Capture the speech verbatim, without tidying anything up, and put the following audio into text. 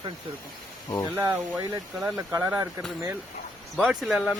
Difference இருக்கும். ஓ. நல்லா violet கலர்ல கலரா இருக்கிறது மேல். பேர்ட்ஸ்ல எல்லாமே.